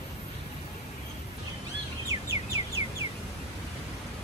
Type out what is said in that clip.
(no speech)